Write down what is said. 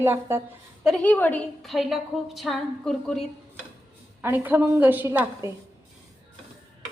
लागतात. तर ही वडी खायला खूप छान, कुरकुरीत आणि खमंग अशी लागते.